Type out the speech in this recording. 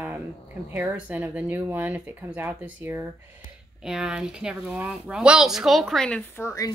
Comparison of the new one if it comes out this year. And you can never go wrong. Well, Skullcrane and